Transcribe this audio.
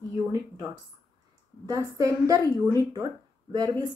unit dots. The center unit dot where we